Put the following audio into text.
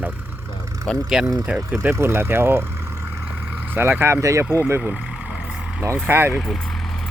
ดอก ครับ ขอนแก่นแถวขึ้นไปพุ่นละแถวสารคามชัยภูมิไปพุ่นหนองคายไปพุ่น